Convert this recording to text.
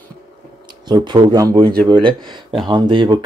Sonra program boyunca böyle ve Hande'ye.